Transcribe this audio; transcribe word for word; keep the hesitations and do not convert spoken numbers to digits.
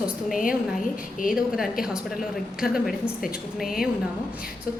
వస్తూనే ఉన్నాయి. ఏదో ఒక దానికి హాస్పిటల్లో రెగ్యులర్గా మెడిసిన్స్ తెచ్చుకుంటూనే ఉన్నాము. సో.